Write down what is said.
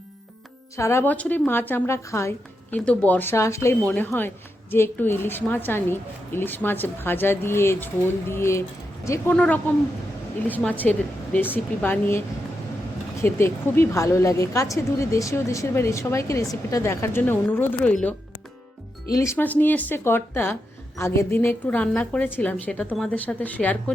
সারা বছরই মাছ আমরা খাই, কিন্তু বর্ষা আসলেই মনে হয় যে একটু ইলিশ মাছ আনি। ইলিশ মাছ ভাজা দিয়ে, ঝোল দিয়ে, যে কোনো রকম ইলিশ মাছের রেসিপি বানিয়ে খেতে খুবই ভালো লাগে। কাছে দূরে, দেশে ও দেশের বাইরে সবাইকে রেসিপিটা দেখার জন্য অনুরোধ রইল। ইলিশ মাছ নিয়ে এসছে কর্তা, আগের দিনে একটু রান্না করেছিলাম, সেটা তোমাদের সাথে শেয়ার।